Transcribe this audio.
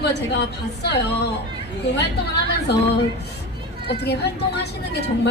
걸 제가 봤어요. 그 활동을 하면서 어떻게 활동하시는 게 정말.